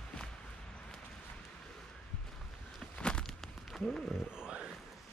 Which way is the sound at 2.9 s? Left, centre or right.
Centre.